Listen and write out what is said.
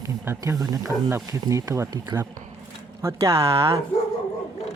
กินปลาเที่ยวด้วยนะครับสำหรับคลิปนี้สวัสดีครับ พ่อจ๋า